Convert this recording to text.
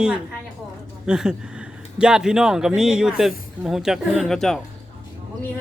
ญาติพี่น้องก็มีอยู่ แต่บ่ฮู้จักเฮือนเขาเจ้า บ่มีเ